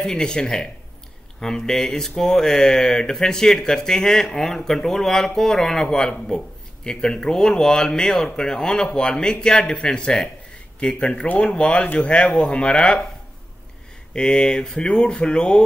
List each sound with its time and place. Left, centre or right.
0.0 s speech: centre
11.2 s speech: left
14.1 s speech: centre